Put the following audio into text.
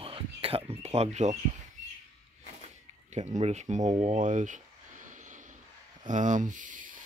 Cutting plugs off, getting rid of some more wires.